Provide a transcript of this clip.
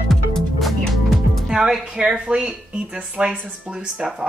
Now I carefully need to slice this blue stuff off.